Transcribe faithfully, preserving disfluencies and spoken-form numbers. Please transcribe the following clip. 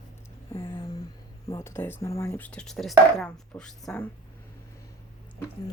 Bo tutaj jest normalnie przecież czterysta gram w puszce.